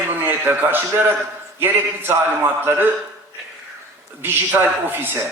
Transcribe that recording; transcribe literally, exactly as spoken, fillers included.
Memnuniyetle karşılayarak gerekli talimatları dijital ofise.